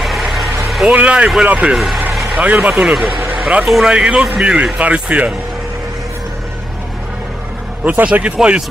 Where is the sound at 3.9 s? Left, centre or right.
Right.